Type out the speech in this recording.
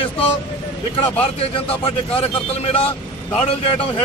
ఇక్కడ భారతీయ జనతా పార్టీ కార్యకర్తల మీద దాడులు చేయడం.